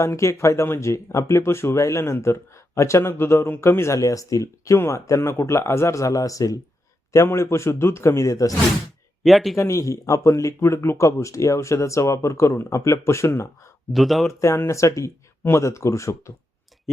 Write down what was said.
आणखी एक फायदा म्हणजे आपले पशु व्यायल्यानंतर अचानक दुधावरून कमी झाले असतील किंवा त्यांना कुठला आजार झाला असेल, त्यामुळे पशु दूध कमी देत असतील, या ठिकाणीही आपण लिक्विड ग्लुकाबूस्ट या औषधाचा वापर करून आपल्या पशूंना दुधावर ते आणण्यासाठी मदत करू शकतो.